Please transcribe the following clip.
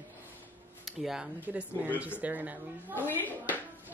Yeah, look at this man just staring at me.